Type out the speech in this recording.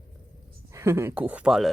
Ku chwale.